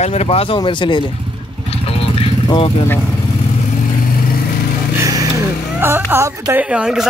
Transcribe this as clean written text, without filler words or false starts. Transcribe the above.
मेरे पास है, वो मेरे से ले ले। ओके। ओके, अल्लाह। आप बताइए, रेहान के।